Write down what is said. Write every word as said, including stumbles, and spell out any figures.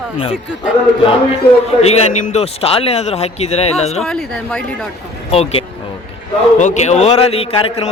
ಸಿಕ್ಕುತ್ತೆ. ಈಗ ನಿಮ್ಮದು ಸ್ಟಾಲ್ ಏನಾದರೂ ಹಾಕಿದ್ದೀರಾ ಎಲ್ಲಾದರೂ? ಸ್ಟಾಲ್ ಇದೆ, widely dot com. Okay okay okay overall ಈ ಕಾರ್ಯಕ್ರಮ.